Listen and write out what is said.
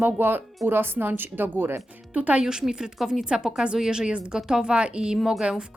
Mogło urosnąć do góry. Tutaj już mi frytkownica pokazuje, że jest gotowa i mogę